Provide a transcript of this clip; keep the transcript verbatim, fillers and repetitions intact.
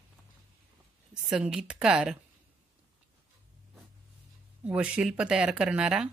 संगीतकार व शिल्प तयार करणारा.